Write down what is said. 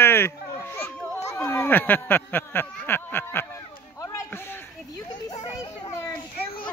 All right, kiddos, if you can be safe in there and be careful.